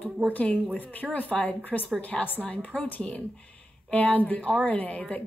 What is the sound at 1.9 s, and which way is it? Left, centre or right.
A woman's voice, left.